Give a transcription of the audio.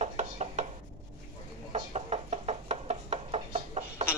And